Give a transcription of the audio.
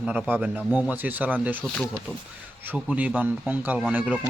আপনারা পাবেন না। মৌমাছির চালান দিয়ে শত্রু খতম, শকুনি বান, কঙ্কাল বান এগুলো।